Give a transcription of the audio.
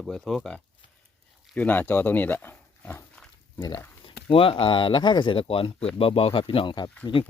เบอร์โทรก็ อยู่หน้าจอตรงนี้แหละอ่ะ นี่แหละงัวราคาเกษตรกรเปิดเบาๆครับพี่น้องครับมี